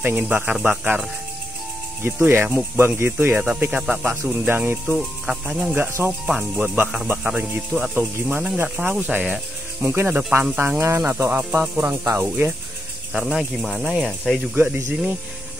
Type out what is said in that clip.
Pengen bakar-bakar gitu ya, mukbang gitu ya. Tapi kata Pak Sundang itu katanya nggak sopan buat bakar-bakaran gitu atau gimana, nggak tahu saya. Mungkin ada pantangan atau apa, kurang tahu ya. Karena gimana ya, saya juga di sini.